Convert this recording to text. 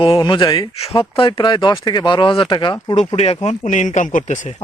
অনুযায়ী সপ্তাহে প্রায় 10 থেকে 12 হাজার টাকা পুরোপুরি এখন উনি ইনকাম করতেছে।